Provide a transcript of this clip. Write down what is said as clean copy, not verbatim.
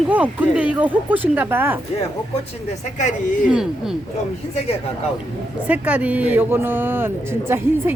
근데 이거 호꽃인가 봐. 예, 호꽃인데 색깔이 좀 흰색에 가까운. 색깔이 요거는 진짜 흰색.